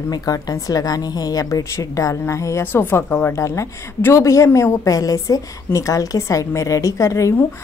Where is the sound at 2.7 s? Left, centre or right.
Left.